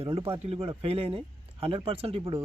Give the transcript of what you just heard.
రెండు పార్టీలు కూడా ఫెయిల్ అయినాయి. 100% ఇప్పుడు.